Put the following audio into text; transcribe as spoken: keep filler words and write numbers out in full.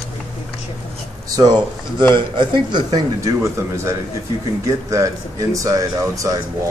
Great big chicken. So the I think the thing to do with them is that if you can get that inside outside wall.